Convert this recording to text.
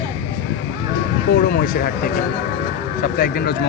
পৌর মহিষের হাট থেকে। সপ্তাহে একদিন রোজ।